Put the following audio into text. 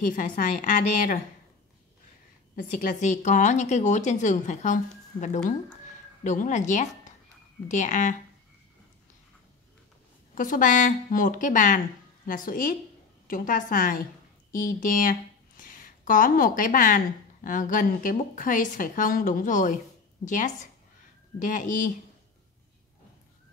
Thì phải xài are there rồi. Và dịch là gì? Có những cái gối trên giường phải không? Và đúng. Đúng là yes, there are. Câu số 3, một cái bàn là số ít, chúng ta xài is there. Có một cái bàn gần cái bookcase phải không? Đúng rồi. Yes, there is.